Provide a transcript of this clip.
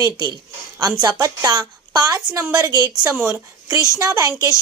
मिळतील. आमचा पत्ता 5 नंबर गेट समोर, कृष्णा बँके.